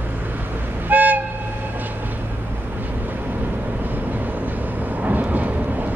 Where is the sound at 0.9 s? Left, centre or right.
Right.